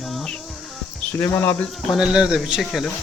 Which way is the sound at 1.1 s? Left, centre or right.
Left.